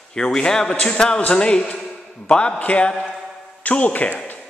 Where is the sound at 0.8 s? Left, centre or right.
Centre; by 4.2 s left.